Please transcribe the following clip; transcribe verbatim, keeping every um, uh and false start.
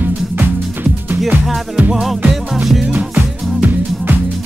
You haven't walked in my shoes.